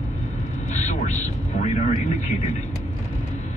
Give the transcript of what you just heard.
Source, radar indicated.